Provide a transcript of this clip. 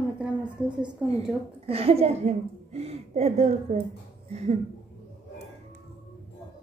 इतना मुश्किल से इसको हम जोक कहाँ जा रहे हो? 2 रुपये।